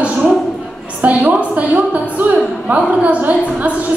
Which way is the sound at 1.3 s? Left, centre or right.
Right.